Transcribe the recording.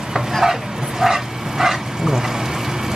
No.